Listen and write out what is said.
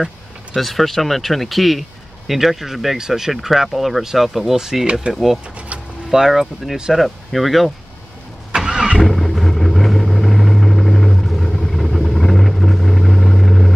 So this is the first time I'm going to turn the key. The injectors are big, so it should crap all over itself, but we'll see if it will fire up with the new setup. Here we go.